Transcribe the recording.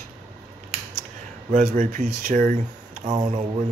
Raspberry peach cherry. I don't know. We're